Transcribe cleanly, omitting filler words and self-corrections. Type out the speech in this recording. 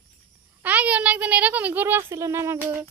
আগে অন্য একদিন এরকমই গরু আসছিল না আমাগো।